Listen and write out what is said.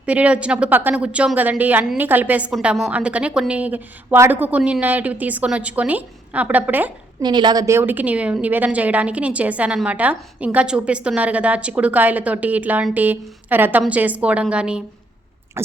Period వచ్చినప్పుడు పక్కన కూర్చోము కదండి, అన్నీ కలిపేసుకుంటాము. అందుకని కొన్ని వాడుకునేటివి తీసుకొని వచ్చుకొని అప్పుడప్పుడే నేను ఇలాగ దేవుడికి నివేదన చేయడానికి నేను చేశానన్నమాట. ఇంకా చూపిస్తున్నారు కదా చిక్కుడుకాయలతోటి ఇట్లాంటి రథం చేసుకోవడం కానీ.